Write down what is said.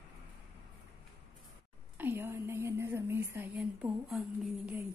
Ayan na sa mesa. Yan po ang binigay.